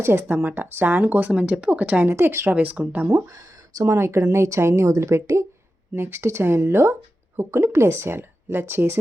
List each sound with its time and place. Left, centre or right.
0.0 s speech: right
2.0 s speech: right
2.5 s speech: right
3.2 s speech: right
3.8 s speech: right